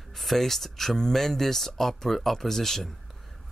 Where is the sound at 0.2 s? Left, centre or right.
Centre.